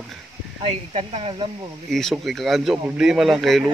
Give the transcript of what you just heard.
Ay, itangtang ang lambo. Isog kay Kang Anjo, problema lang kay.